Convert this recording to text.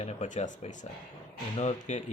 અને 50 પૈસા. એનો અર્થ કે.